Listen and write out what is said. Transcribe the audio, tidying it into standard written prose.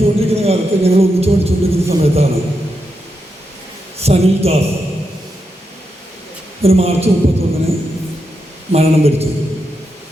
പഠിച്ചുകൊണ്ടിരിക്കുന്ന കാലത്ത്, ഞങ്ങൾ ഒന്നിച്ച് പഠിച്ചുകൊണ്ടിരിക്കുന്ന സമയത്താണ് സനിൽ ദാസ് ഒരു മാർച്ച് 31-ന് മരണം വരിച്ചത്.